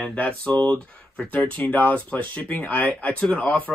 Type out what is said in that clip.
And that sold for $13 plus shipping. I took an offer.